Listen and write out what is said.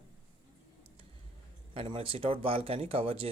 And మనకి sit-out balcony cover.